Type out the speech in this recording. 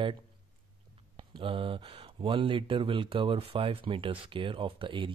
That 1 liter will cover 5 meter square of the area.